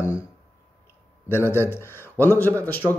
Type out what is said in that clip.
Then I did one that was a bit of a struggle.